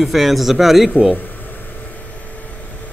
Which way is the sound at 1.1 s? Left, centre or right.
Left.